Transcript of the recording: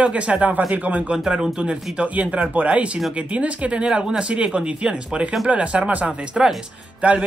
Que sea tan fácil como encontrar un tunelcito y entrar por ahí, sino que tienes que tener alguna serie de condiciones, por ejemplo, las armas ancestrales. Tal vez